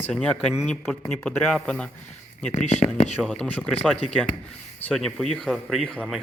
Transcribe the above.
Ніяка ні подряпина, ні тріщина, нічого. Тому що крісла тільки сьогодні приїхали, ми їх.